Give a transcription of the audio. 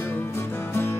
Overnight.